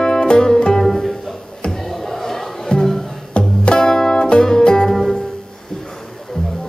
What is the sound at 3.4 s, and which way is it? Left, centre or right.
Music, left.